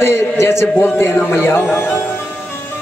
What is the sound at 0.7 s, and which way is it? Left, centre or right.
A man's voice, left.